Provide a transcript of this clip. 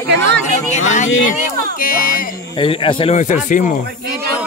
Hacerle un exorcismo.